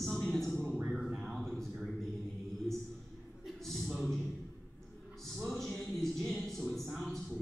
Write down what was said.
Something that's a little rarer now, but it was very big in the 80s. Sloe gin. Sloe gin is gin, so it sounds cool.